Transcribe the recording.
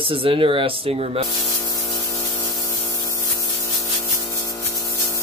This is interesting. Remember.